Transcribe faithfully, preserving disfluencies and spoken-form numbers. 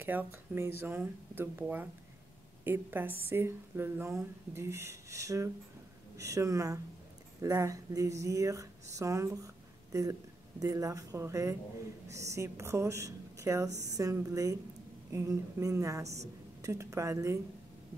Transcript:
Quelques maisons de bois, et passait le long du chemin. La lisière sombre de la forêt, si proche qu'elle semblait une menace, tout pâle.